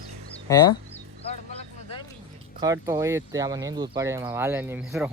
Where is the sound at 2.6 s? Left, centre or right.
Centre.